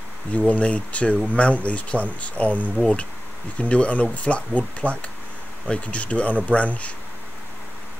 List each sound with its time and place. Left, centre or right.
0.5 s speech: left